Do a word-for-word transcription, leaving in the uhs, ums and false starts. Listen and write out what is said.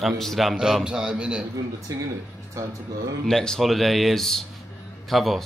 Amsterdam done. Time, innit? We're doing the thing, innit? It's time to go home. Next holiday is Kavos.